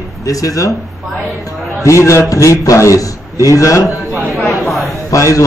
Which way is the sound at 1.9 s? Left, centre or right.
Left.